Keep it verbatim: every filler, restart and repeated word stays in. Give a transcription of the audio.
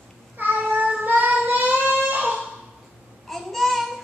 Hello, Mommy. And then.